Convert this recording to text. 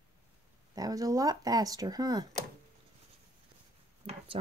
That was a lot faster, huh? It's